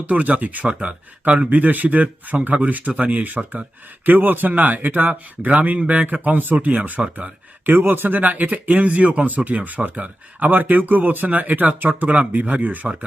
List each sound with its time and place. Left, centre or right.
0.0 s speech: right